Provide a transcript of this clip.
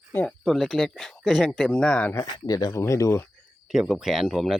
เนี่ยต้นเล็กๆ ก็ยังเต็มหน้านะฮะเดี๋ยวผมให้ดูเทียบกับแขนผมนะ